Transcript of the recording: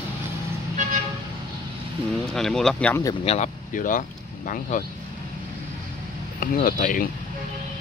Anh em muốn lắp ngắm thì mình nghe lắp vô đó mình bắn thôi, rất là tiện.